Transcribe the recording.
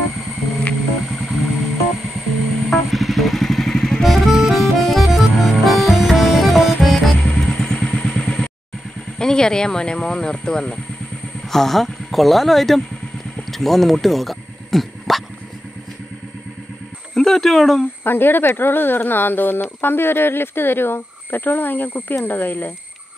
എനിക്കറിയാം മോനെ, മോൻ നിർത്തുവെന്ന്. ആഹാ, കൊള്ളാലോ ഐറ്റം. ചുമ്മാ ഒന്ന് മുട്ടി നോക്കാം. എന്താ പറ്റി മാഡം? വണ്ടിയുടെ പെട്രോൾ തീർന്നാന്ന് തോന്നുന്നു. പമ്പി വരെ ഒരു ലിഫ്റ്റ് തരുമോ? പെട്രോൾ വാങ്ങിക്കാൻ കുപ്പിയുണ്ടോ കയ്യില്?